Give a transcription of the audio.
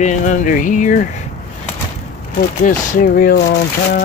In under here, put this cereal on top.